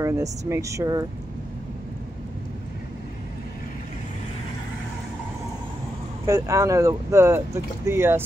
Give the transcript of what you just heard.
In this to make sure, because I don't know, the